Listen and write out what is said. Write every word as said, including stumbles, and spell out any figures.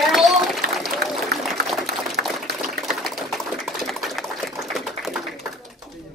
Carol.